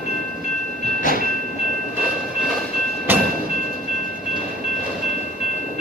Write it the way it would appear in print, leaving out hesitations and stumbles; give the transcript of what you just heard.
(no speech)